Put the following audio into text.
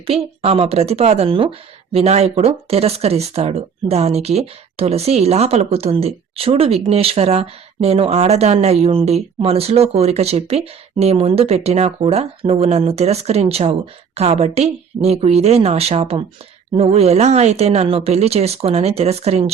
ఆమె ప్రతిపాదనను వినాయకుడు తిరస్కరిస్తాడు. దానికి తులసి ఇలా పలుకుతుంది. చూడు విఘ్నేశ్వర, నేను ఆడదాన్ని అయ్యుండి మనసులో కోరిక చెప్పి నీ ముందు పెట్టినా కూడా నువ్వు నన్ను తిరస్కరించావు. కాబట్టి నీకు ఇదే నా శాపం. నువ్వు ఎలా అయితే నన్ను పెళ్లి చేసుకోనని తిరస్కరించావు.